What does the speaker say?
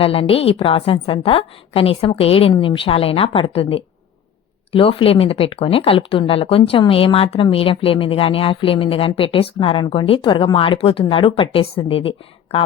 ఈ ప్రాసెస్ అంతా కనీసం ఒక 7-8 నిమిషాలైనా పడుతుంది. లో ఫ్లేమ్ మీద పెట్టుకొని కలుపుతుండాలి. కొంచెం ఏమాత్రం మీడియం ఫ్లేమ్ మీద కానీ హై ఫ్లేమ్ మీద కానీ పెట్టేసుకున్నారనుకోండి, త్వరగా మాడిపోతుంది, అడుగు పట్టేస్తుంది ఇది.